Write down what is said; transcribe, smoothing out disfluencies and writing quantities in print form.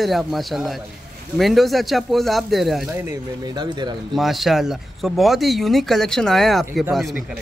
रहे आप माशाल्लाह। मेंढों से अच्छा पोज आप दे रहे हैं आज। नहीं, मैं मेंढा भी दे रहा हूँ। माशाल्लाह। सो बहुत ही यूनिक कलेक्शन आया है आपके पास में।